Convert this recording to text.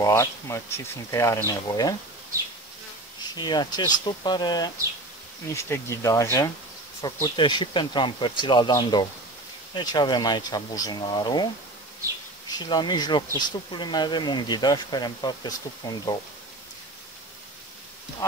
Mărcit, fiindcă ea are nevoie. Și acest stup are niște ghidaje făcute și pentru a împărți lada în două. Deci avem aici buzunarul și la mijlocul stupului mai avem un ghidaj care împarte stupul în două.